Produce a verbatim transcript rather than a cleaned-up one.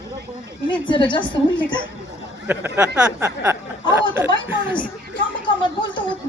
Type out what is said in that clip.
मी जरा जास्त बोलले का? अहो, आता बाई माणूस काम कामात बोलतो होत.